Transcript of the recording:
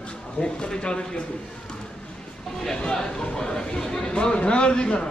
めちゃめちゃ歩きやすい。流れでいいかな。